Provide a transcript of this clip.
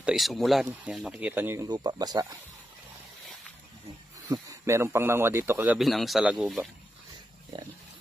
Ito is umulan. Yan, makikita nyo yung lupa basa. Meron pang nanguha dito kagabi ng salagubang. Yan.